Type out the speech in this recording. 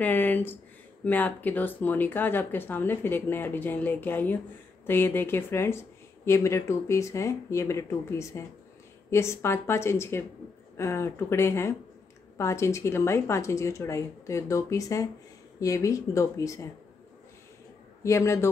Friends, मैं आपकी दोस्त मोनिका आज आपके सामने फिर एक नया डिज़ाइन लेके आई हूँ। तो ये देखिए फ्रेंड्स, ये मेरे 2 पीस हैं, ये मेरे 2 पीस हैं। ये 5-5 इंच के टुकड़े हैं, 5 इंच की लंबाई, 5 इंच की चौड़ाई। तो ये 2 पीस हैं, ये भी 2 पीस हैं। ये हमने 2